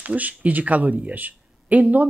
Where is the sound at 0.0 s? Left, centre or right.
Right.